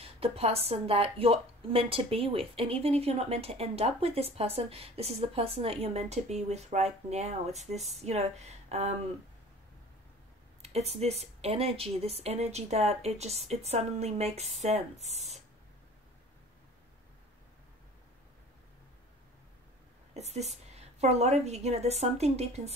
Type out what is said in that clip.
The person that you're meant to be with. And even if you're not meant to end up with this person, this is the person that you're meant to be with right now. It's this, you know, it's this energy that it suddenly makes sense. It's this, for a lot of you, you know, there's something deep inside.